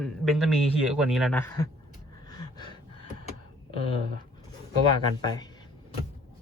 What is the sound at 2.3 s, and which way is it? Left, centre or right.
Gasp, centre.